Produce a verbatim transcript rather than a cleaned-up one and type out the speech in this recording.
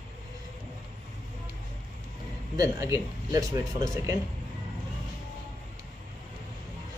Then again, let's wait for a second.